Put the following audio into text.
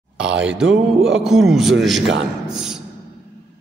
Ajdov, a koruzen žganc.